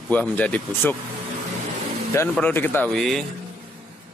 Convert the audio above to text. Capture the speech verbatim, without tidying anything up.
Buah menjadi busuk. Dan perlu diketahui,